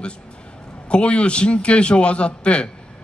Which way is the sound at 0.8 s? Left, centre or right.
Left.